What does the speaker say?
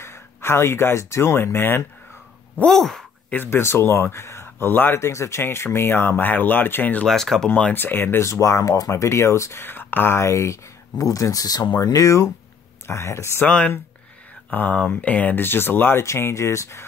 How you guys doing, man? Woo! It's been so long. A lot of things have changed for me. I had a lot of changes the last couple months, and this is why I'm off my videos. I moved into somewhere new. I had a son, and there's just a lot of changes.